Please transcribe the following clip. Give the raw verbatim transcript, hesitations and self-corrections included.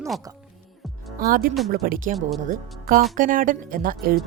നോക്കാം. ആദ്യം നമ്മൾ പഠിക്കാൻ പോകുന്നത് കാക്കനാടൻ എന്ന എഴുത്ത്.